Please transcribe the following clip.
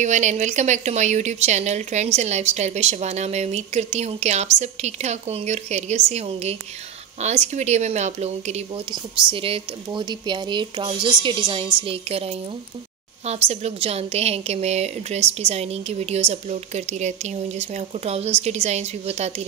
Everyone and welcome back to my YouTube channel Trends and Lifestyle by Shabana. मैं उम्मीद करती हूँ कि आप सब ठीक ठाक होंगे और खैरियत से होंगे। आज की वीडियो में मैं आप लोगों के लिए बहुत ही खूबसूरत, बहुत ही प्यारे ट्राउज़र्स के डिज़ाइंस लेकर आई हूँ। आप सब लोग जानते हैं कि मैं ड्रेस डिज़ाइनिंग की वीडियोस अपलोड करती रहती हूँ, जिसमें आपको ट्राउज़र्स के डिज़ाइंस भी बताती।